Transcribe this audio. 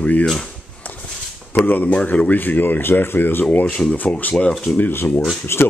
We put it on the market a week ago exactly as it was when the folks left. It needed some work. It still